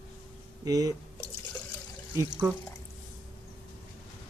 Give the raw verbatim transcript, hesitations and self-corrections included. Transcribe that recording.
एह् इक।